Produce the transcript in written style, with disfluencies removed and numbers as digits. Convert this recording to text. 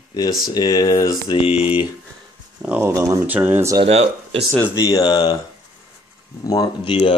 This is the, hold on, let me turn it inside out. This is the